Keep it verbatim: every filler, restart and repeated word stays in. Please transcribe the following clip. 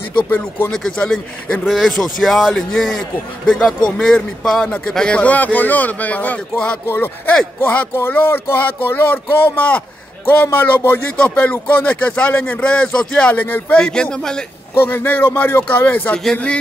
Pelucones que salen en redes sociales, ñeco. Venga a comer, mi pana, que para que coja color, para que, para que coja color. ¡Ey! Coja color, coja color, coma, coma los bollitos pelucones que salen en redes sociales, en el Facebook, le... con el negro Mario Cabeza.